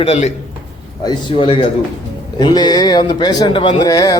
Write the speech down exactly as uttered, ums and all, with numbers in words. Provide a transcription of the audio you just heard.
ಅಲ್ಲಿ. I C ಒಳಗೆ ಅದು. ಇಲ್ಲಿ ಒಂದು ಪೇಷಂಟ್ ಬಂದ್ರೆ.